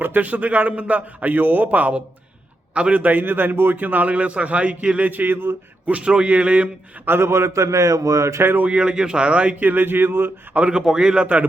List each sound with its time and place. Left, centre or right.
0.0 s a man's voice: right
6.0 s speech: centre
7.0 s a man's voice: right
8.4 s speech: right
8.6 s speech: right
9.6 s speech: right
10.5 s speech: right